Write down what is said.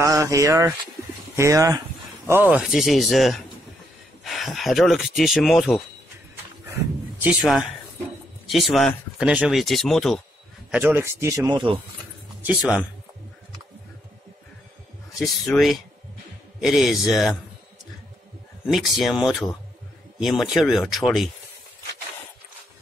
Here, here. Oh, this is a hydraulic DC motor. This one connection with this motor, hydraulic DC motor. This one, this three, it is a mixing motor in material trolley.